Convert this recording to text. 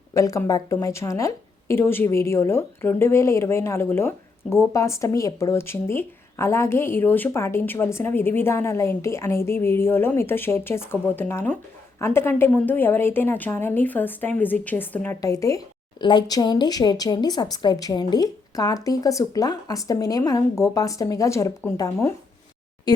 Welcome back to my channel. ఈరోజు ఈ వీడియోలో 2024లో గోపాష్టమి ఎప్పుడు వచ్చింది, అలాగే ఈరోజు పాటించవలసిన విధి విధానాలు ఏంటి అనేది వీడియోలో మీతో షేర్ చేసుకోబోతున్నాను. అంతకంటే ముందు ఎవరైతే నా ఛానల్ని first time visit చేస్తున్నట్టయితే లైక్ చేయండి, షేర్ చేయండి, సబ్స్క్రైబ్ చేయండి. కార్తీక శుక్ల అష్టమినే మనం గోపాష్టమిగా జరుపుకుంటాము. ఈ